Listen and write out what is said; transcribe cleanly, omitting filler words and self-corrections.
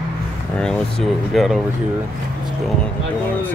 All right, let's see what we got over here. Let's go on.